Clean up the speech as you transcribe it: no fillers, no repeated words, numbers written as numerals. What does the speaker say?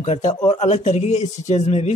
करता है और अलग तरीके के स्टिचेज में भी।